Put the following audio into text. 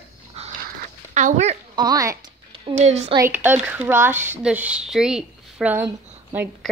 Our aunt lives like across the street from my